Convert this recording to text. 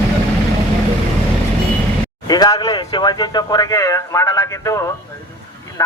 ಈಗಾಗಲೇ ಶಿವಾಜಿ ಚೌಕ್ವರೆಗೆ ಮಾಡಲಾಗಿದ್ದು.